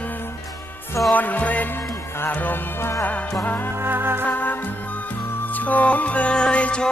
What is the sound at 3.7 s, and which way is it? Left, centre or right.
Music, right.